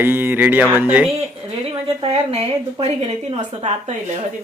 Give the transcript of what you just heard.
I ready आहे म्हणजे? मी ready म्हणजे तयार नाही, दुपारी गेले 3 वाजता, तर आता येईल.